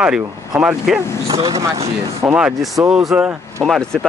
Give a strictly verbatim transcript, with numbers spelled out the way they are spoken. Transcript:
Romário. Romário de quê? De Souza Matias. Romário de Souza. Romário, você tá